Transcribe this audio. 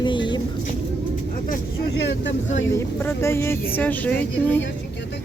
Хліб. А так що ж я там за Хліб продається, житній.